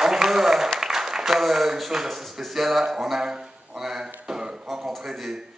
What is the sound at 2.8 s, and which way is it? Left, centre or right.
Speech, centre.